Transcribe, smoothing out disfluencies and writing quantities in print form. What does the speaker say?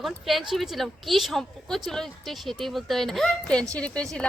তখন ফ্রেন্ডশিপে ছিলাম, কি সম্পর্ক ছিল সেটাই বলতে হয় না, ফ্রেন্ডশিপে ছিলাম।